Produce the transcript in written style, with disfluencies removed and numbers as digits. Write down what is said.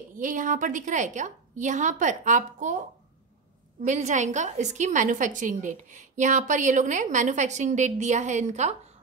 ये यहाँ पर दिख रहा है क्या, यहाँ पर आपको मिल जाएगा इसकी मैन्युफैक्चरिंग डेट। यहाँ पर ये लोग ने मैन्युफैक्चरिंग डेट दिया है इनका।